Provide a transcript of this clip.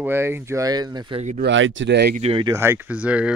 Away, enjoy it, and if I could ride today, I could do a hike preserve.